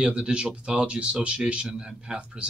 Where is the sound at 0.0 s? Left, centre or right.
Centre.